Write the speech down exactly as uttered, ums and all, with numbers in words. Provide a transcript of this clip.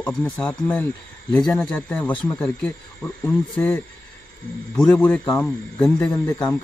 अपने साथ में ले जाना चाहते हैं वश में करके, और उनसे बुरे बुरे काम, गंदे गंदे काम।